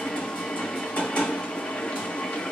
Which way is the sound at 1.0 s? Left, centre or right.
Left.